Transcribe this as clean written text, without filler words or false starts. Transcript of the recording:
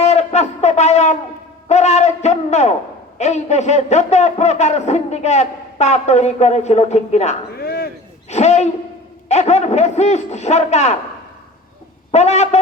বাস্তবায়ন করার জন্য এই দেশে যত প্রকার সিন্ডিকেট তা তৈরি করেছিল, ঠিক কিনা? সেই এখন ফ্যাসিস্ট সরকার পলাতক।